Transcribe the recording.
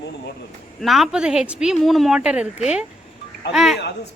40 HP, 3 motor இருக்குது. அதுவும்.